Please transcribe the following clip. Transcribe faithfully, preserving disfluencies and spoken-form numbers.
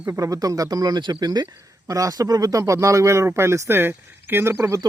ప్రభుత్వం గతంలోనే చెప్పింది. మరి రాష్ట్ర ప్రభుత్వం పద్నాలుగు వేల రూపాయలు ఇస్తే కేంద్ర ప్రభుత్వం.